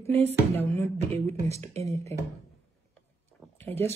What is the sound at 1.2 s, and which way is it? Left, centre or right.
Speech, right.